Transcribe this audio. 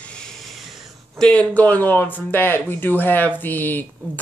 Then going on from that, we do have the